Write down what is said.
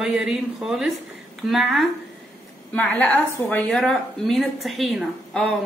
صغيرين خالص مع معلقة صغيرة من الطحينة.